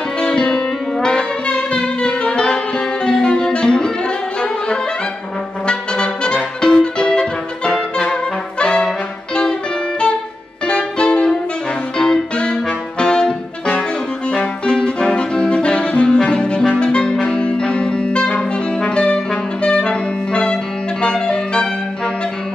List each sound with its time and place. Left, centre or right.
0.2 s music: left
5.7 s music: left
8.0 s brass instrument: left
8.8 s music: left
14.3 s saxophone: left
21.0 s music: left